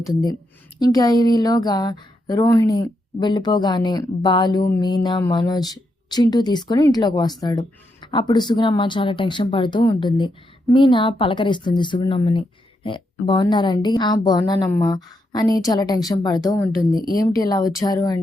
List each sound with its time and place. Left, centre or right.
0.8 s speech: centre